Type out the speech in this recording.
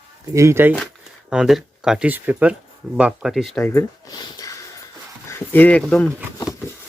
এইটাই আমাদের কাটিস পেপার, বাপ কাটিস টাইপের। এর একদম।